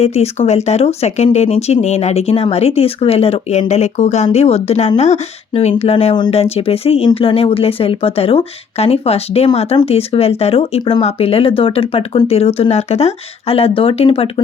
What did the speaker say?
తీసుకుని వెళ్తారు. Second day నుంచి నేను అడిగినా మరీ తీసుకువెళ్ళరు. ఎండలు ఎక్కువగా ఉంది, వద్దు నాన్న నువ్వు ఇంట్లోనే ఉండు అని చెప్పేసి ఇంట్లోనే వదిలేసి వెళ్ళిపోతారు. కానీ ఫస్ట్ డే మాత్రం తీసుకువెళ్తారు. ఇప్పుడు మా పిల్లలు దోటలు పట్టుకుని తిరుగుతున్నారు కదా, అలా దోటిని పట్టుకుని.